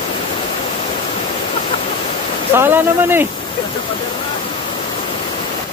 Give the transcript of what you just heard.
Sala naman eh.